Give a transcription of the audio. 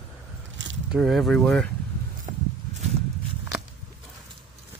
They're everywhere.